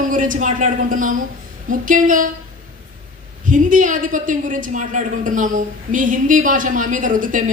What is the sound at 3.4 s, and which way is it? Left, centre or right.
A woman's voice, right.